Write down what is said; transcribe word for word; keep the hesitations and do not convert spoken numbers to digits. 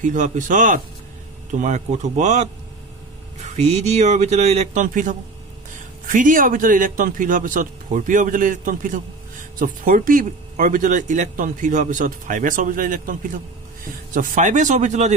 Feel হোৱাৰ পিছত তোমাৰ ক'ত হ'ব? থ্ৰী ডি অৰবিটেলৰ ইলেক্ট্ৰন ফিল হ'ব। থ্ৰী ডি অৰবিটেলৰ ইলেক্ট্ৰন ফিল হোৱাৰ পিছত ফ'ৰ পি অৰবিটেলৰ ইলেক্ট্ৰন ফিল হ'ব। চ' ফ'ৰ পি অৰবিটেলৰ ইলেক্ট্ৰন ফিল হোৱাৰ পিছত ফাইভ এছ অৰবিটেলৰ ইলেক্ট্ৰন ফিল হ'ব। চ' ফাইভ এছ অৰবিটেলত।